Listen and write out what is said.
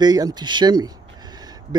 אנטישמי.